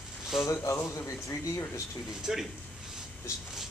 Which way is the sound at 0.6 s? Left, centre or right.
Left.